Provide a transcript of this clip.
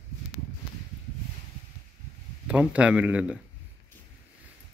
Tam təmirlidir.